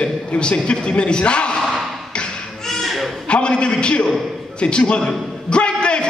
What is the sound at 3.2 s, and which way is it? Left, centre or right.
A man's voice, left.